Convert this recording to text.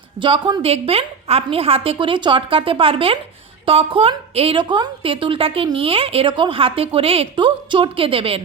যখন দেখবেন আপনি হাতে করে চটকাতে পারবেন, তখন এইরকম তেঁতুলটাকে নিয়ে এরকম হাতে করে একটু চটকে দেবেন।